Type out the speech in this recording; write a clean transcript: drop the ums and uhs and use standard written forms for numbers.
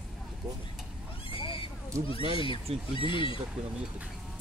Мы бы знали, мы бы что-нибудь придумали бы, как к нам ехать.